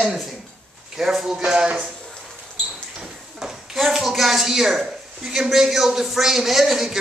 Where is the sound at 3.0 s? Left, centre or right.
Centre.